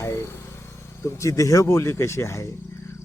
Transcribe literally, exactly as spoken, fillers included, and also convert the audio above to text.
आहे, तुमची देहबोली कशी आहे.